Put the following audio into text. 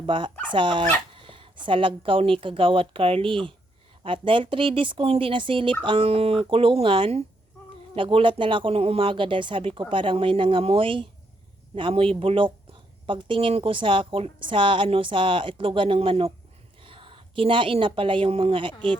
Sa lagkaw ni Kagawad Carly. At dahil 3 days kong hindi nasilip ang kulungan, nagulat na lang ako nung umaga dahil sabi ko parang may nangamoy, na amoy bulok. Pagtingin ko sa itlogan ng manok, kinain na pala yung mga.